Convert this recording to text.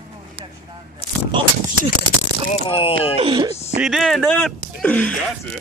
Oh, shit. Oh. He did, dude. Got it.